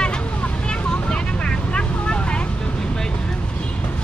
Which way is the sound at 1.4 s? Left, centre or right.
Centre.